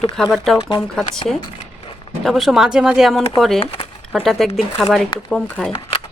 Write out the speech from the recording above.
একটু খাবারটাও কম খাচ্ছে। অবশ্য মাঝে মাঝে এমন করে, হঠাৎ একদিন খাবার একটু কম খায়।